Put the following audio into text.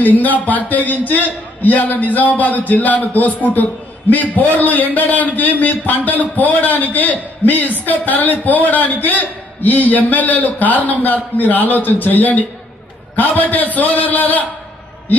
ఇంకా బరితెగించి ఇవాళ నిజామాబాద్ జిల్లాను దోసుకుంటారు. మీ బోర్లు ఎండడానికి, మీ పంటలు పోవడానికి, మీ ఇసుక తరలి పోవడానికి ఈ ఎమ్మెల్యేలు కారణంగా మీరు ఆలోచన చెయ్యండి. కాబట్టి సోదరులారా,